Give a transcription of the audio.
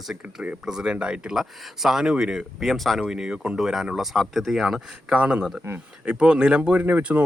Secretary president ആയിട്ടുള്ള സാനുവിനെയോ PM സാനുവിനെയോ കൊണ്ടുവരാനുള്ള സാധ്യതയാണ് കാണുന്നത്. ഇപ്പോൾ നിലമ്പൂരിനെ വെച്ച്.